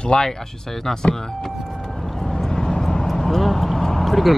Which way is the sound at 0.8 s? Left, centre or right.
Centre.